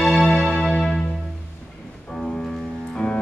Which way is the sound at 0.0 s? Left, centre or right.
Centre.